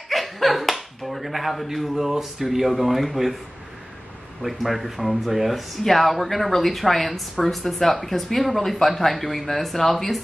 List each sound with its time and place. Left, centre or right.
0.1 s speech: centre
4.4 s speech: centre